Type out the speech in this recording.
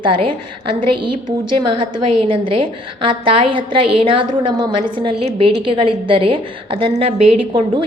ಅಂದರೆ ಈ ಪೂಜೆ ಮಹತ್ವ ಏನಂದರೆ, ಆ ತಾಯಿ ಹತ್ರ ಏನಾದರೂ ನಮ್ಮ ಮನಸ್ಸಿನಲ್ಲಿ ಬೇಡಿಕೆಗಳಿದ್ದರೆ ಅದನ್ನು ಬೇಡಿಕೊಂಡು.